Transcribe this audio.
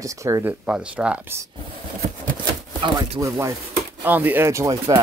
Just carried it by the straps. I like to live life on the edge like that.